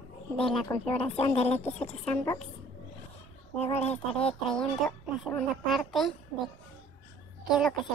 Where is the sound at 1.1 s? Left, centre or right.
Left.